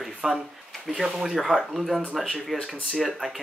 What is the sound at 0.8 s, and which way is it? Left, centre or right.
Speech, centre.